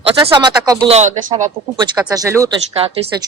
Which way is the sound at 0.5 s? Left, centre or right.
Centre.